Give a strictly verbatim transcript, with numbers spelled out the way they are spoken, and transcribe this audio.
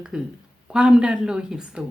คือ ความดันโลหิตสูง